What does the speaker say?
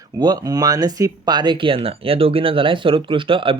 व मानसी पारेख यांना, या दोघींना झाला आहे सर्वोत्कृष्ट.